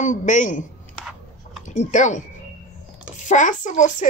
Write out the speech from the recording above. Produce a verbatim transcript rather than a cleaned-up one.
Também. Então, faça você.